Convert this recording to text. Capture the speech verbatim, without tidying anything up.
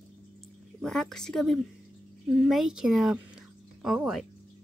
We're actually gonna be making a... Alright.